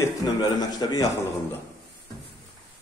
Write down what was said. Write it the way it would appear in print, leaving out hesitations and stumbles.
7 nömrəli məktəbin yaxınlığında.